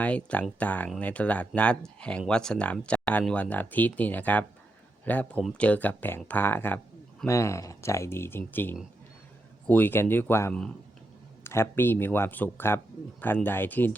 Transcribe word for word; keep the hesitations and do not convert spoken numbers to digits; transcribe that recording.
ต่างๆ ในตลาดนัดแห่งวัดสนามจันทร์วันอาทิตย์นี่นะครับ และผมเจอกับแผงพระครับแม่ใจดีจริงๆ คุยกันด้วยความ happy มีความสุขครับท่านใดชื่น